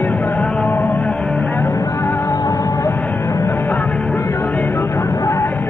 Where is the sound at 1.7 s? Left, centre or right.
Left.